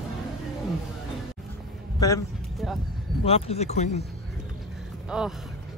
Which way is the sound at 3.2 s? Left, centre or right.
Left.